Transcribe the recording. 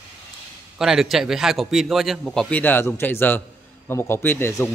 Con này được chạy với hai quả pin các bác nhé, một quả pin là dùng chạy giờ và một quả pin để dùng.